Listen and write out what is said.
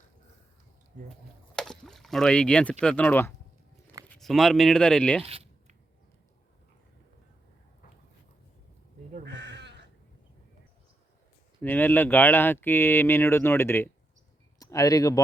ನೋಡುವ ಈಗ ಏನು ಸಿಗ್ತದೆ ನೋಡುವ. ಸುಮಾರು ಮೀನು ಹಿಡ್ದಾರೆ ಇಲ್ಲಿ. ನೀವೆಲ್ಲ ಗಾಳ ಹಾಕಿ ಮೀನು ಹಿಡಿಯೋದು ನೋಡಿದ್ರಿ, ಆದರೆ ಈಗ.